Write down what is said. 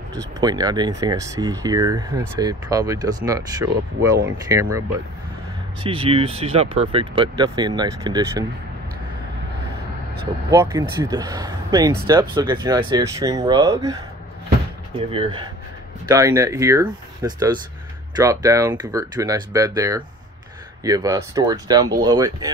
Just pointing out anything I see here. I say it probably does not show up well on camera, but she's used. She's not perfect, but definitely in nice condition. So walk into the main steps. So get your nice Airstream rug. You have your dinette here. This does drop down, convert to a nice bed there. You have storage down below it.